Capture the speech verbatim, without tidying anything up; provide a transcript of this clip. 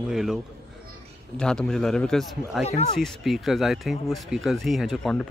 ये लोग, जहाँ तक मुझे लग रहा है, because I can see speakers. I think वो स्पीकर्स ही हैं जो काउंटर।